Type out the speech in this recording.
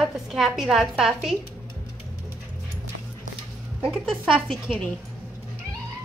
Let this cat be that sassy? Look at this sassy kitty.